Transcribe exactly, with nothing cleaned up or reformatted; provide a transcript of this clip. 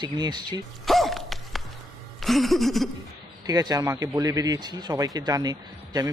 নিয়ে এসেছি, ঠিক আছে। আর মাকে বলে বেরিয়েছি, সবাইকে জানে যে আমি।